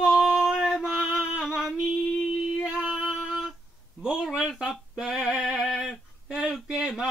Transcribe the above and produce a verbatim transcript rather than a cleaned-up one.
Mamma mia, vorrei sapere perché.